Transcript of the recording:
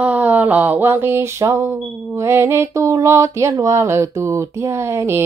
Lò quang cái sâu nè tu lo tia loa lờ tu tia nè.